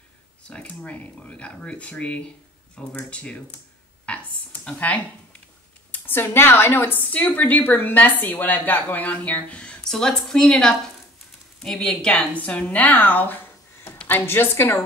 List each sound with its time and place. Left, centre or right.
0.5 s speech: left
4.0 s a sound: centre
4.7 s a woman's voice: left
6.9 s speech: left
9.8 s a woman's voice: centre
12.1 s a woman's voice: left